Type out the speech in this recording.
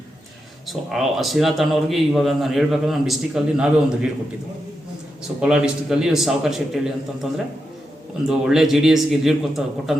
So ಆ ಶ್ರೀನಾಥ್ ಅಣ್ಣವ್ರಿಗೆ ಇವಾಗ ನಾನು ಹೇಳ್ಬೇಕಂದ್ರೆ, ನಮ್ಮ ಡಿಸ್ಟಿಕಲ್ಲಿ ನಾವೇ ಒಂದು ಲೀಡ್ ಕೊಟ್ಟಿದ್ದು. ಸೊ ಕೋಲಾರ ಡಿಸ್ಟಿಕಲ್ಲಿ ಸಾವುಕಾರ ಶೆಟ್ಟಿಹಳ್ಳಿ ಅಂತಂತಂದರೆ ಒಂದು ಒಳ್ಳೆ ಜೆಡಿಎಸ್ಗೆ ಲೀಡ್ ಕೊಟ್ಟಂಥ.